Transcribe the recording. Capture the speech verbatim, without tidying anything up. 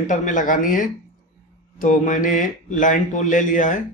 Centre में लगानी है। तो मैंने लाइन टूल ले लिया है।